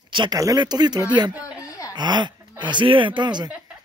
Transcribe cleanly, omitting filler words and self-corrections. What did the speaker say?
Chacalele todito los días. Ah, así es entonces.